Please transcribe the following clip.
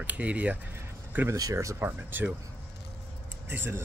Arcadia. Could have been the sheriff's department too. They said it's